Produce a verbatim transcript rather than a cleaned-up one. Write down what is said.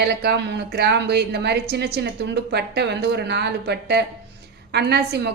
ஏலக்காய், மூணு கிராம்பு, இந்த மாதிரி சின்ன சின்ன துண்டு பட்டை வந்து ஒரு நாலு பட்டை, அன்னாசி.